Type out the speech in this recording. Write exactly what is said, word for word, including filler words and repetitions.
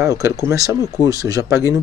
Eu quero começar meu curso, eu já paguei no